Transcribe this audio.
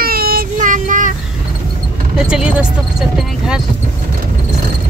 तो चलिए दोस्तों चलते हैं घर।